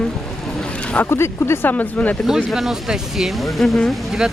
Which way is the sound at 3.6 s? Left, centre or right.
Centre.